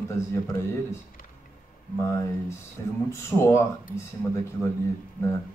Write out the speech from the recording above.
Fantasia para eles, mas teve muito suor em cima daquilo ali, né?